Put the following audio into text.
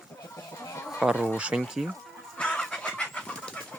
Хорошенькі.